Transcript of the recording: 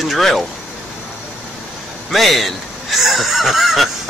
Drill. Man.